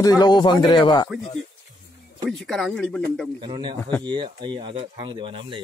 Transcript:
ꯂꯧꯕ ꯐꯪꯗ꯭ꯔꯦꯕ꯫ ꯑꯩꯈꯣꯏꯒꯤꯗꯤ ꯑꯩꯈꯣꯏꯁꯤ ꯀꯔꯥꯡ ꯂꯩꯕ ꯂꯝꯗꯝꯒꯤ꯫ ꯀꯩꯅꯣꯅꯦ, ꯑꯩꯈꯣꯏꯒꯤ ꯑꯩ ꯑꯥꯗ ꯊꯥꯡꯒ ꯗꯦꯋꯥꯟ ꯑꯃ ꯂꯩ꯫